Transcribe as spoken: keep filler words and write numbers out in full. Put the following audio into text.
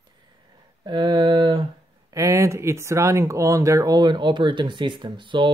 Uh, and it's running on their own operating system. So.